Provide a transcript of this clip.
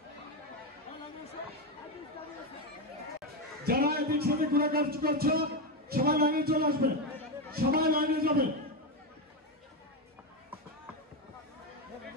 যারা এদিক সেদিক ঘোরা কাজ করছে সবাই লাইনে চলে আসবে, সবাই লাইনে যাবে।